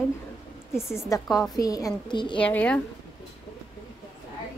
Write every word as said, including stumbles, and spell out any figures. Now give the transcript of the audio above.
This is the coffee and tea area.